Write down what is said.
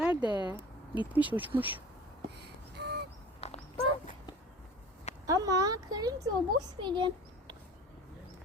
Nerede? Gitmiş, uçmuş. Bak. Ama karınca o, boş verin.